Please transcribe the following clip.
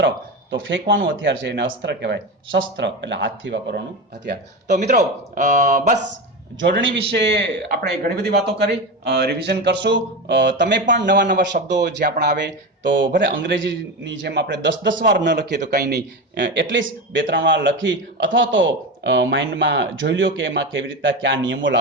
તો ફેંકવાનું હથિયાર છે એને અસ્ત્ર કહેવાય. શસ્ત્ર એટલે હાથથી વાપરવાનું હથિયાર. તો મિત્રો, બસ જોડણી વિશે આપણે ઘણી બધી વાતો કરી, રિવિઝન કરશું. તમે પણ નવા નવા શબ્દો જે આપણા આવે તો ભલે અંગ્રેજીની જેમ આપણે 10-10 વાર ન લખીએ તો કંઈ નહીં, એટલીસ્ટ બે ત્રણ વાર લખી અથવા તો માઇન્ડમાં જોઈ લ્યો કે એમાં કેવી રીતના કયા નિયમો.